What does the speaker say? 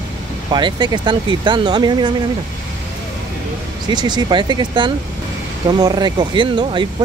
Parece que están quitando. Ah, mira, mira, mira, mira. Sí, sí, sí, parece que están como recogiendo. Ahí.